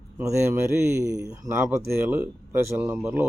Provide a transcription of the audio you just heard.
அதேமாரி 47 ஸ்பெஷல் நம்பரில்.